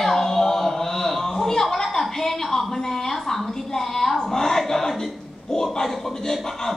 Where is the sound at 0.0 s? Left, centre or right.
Centre.